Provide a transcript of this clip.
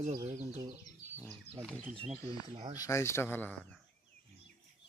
যাবে কিন্তু লাল তুলছে না, পুরনো তোলা হয়। সাইজটা ভালো হয় না।